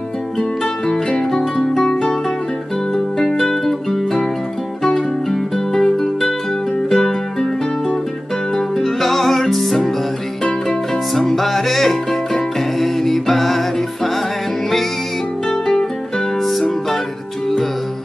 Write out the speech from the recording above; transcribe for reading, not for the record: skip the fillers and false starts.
Lord, somebody, somebody, can anybody find me somebody to love?